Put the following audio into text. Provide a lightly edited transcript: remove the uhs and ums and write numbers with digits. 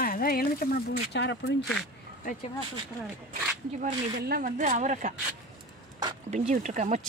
அதான் எலுமிச்சம்பழம் சாறை புழிஞ்சு வச்சோம்னா சூப்பராக இருக்கும். இங்கே பாருங்கள், இதெல்லாம் வந்து அவரைக்காய் பிஞ்சு விட்டுருக்கா. மொச்சை.